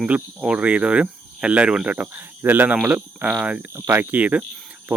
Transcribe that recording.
Order ചെയ്തവരും എല്ലാവരും ഉണ്ട് കേട്ടോ. ഇതെല്ലാം നമ്മൾ പാക്ക് ചെയ്ത്.